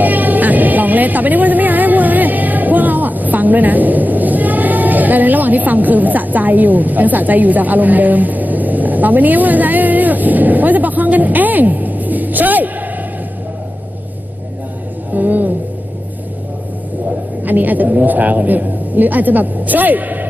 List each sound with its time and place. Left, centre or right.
0.0 s music: right
15.1 s a sound: right
17.4 s a woman's voice: right